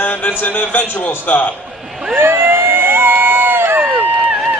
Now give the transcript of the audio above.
And it's an eventual stop.